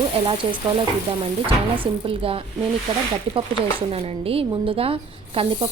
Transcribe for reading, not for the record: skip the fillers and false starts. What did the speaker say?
ఎలా చేసుకోవాలో చూద్దామండి. చాలా సింపుల్గా నేను ఇక్కడ గట్టిపప్పు చేస్తున్నానండి. ముందుగా కందిపప్పు.